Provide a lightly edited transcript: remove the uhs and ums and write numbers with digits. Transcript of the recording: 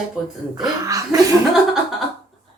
보던데. 아, 그래?